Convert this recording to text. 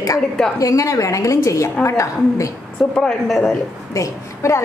എടുക്കാം, എങ്ങനെ വേണമെങ്കിലും ചെയ്യാം കേട്ടോ. സൂപ്പറായിട്ടുണ്ട് ഏതായാലും. ദേ.